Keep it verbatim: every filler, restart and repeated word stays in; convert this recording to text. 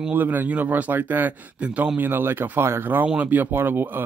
You wanna live in a universe like that, then throw me in the lake of fire, because I don't want to be a part of a,